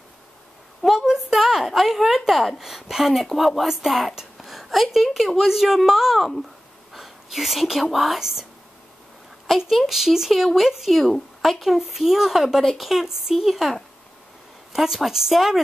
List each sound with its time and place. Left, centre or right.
0.8 s a woman's voice: centre
9.7 s speech: centre